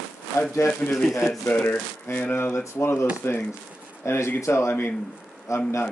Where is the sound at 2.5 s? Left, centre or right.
Left.